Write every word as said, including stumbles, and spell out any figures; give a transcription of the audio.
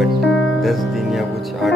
दस दिन या कुछ आठ।